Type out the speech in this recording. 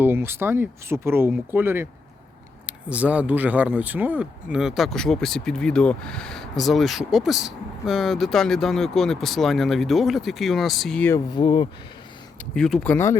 Стані, в суперовому кольорі за дуже гарною ціною. Також в описі під відео залишу опис детальний даної Кони, посилання на відеогляд, який у нас є в YouTube каналі.